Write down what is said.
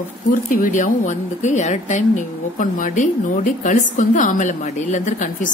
ಪೂರ್ತಿ ವಿಡಿಯೋ ಒಂದಕ್ಕೆ ಎರಡು ಟೈಮ್ ನೀವು ಓಪನ್ ಮಾಡಿ ನೋಡಿ ಕಳಿಸ್ಕೊಂಡು ಆಮೇಲೆ ಮಾಡಿ, ಇಲ್ಲಾಂದ್ರೆ ಕನ್ಫ್ಯೂಸ್.